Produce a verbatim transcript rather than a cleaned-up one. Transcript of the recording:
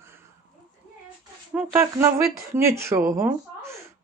Ну так, на вид нічого.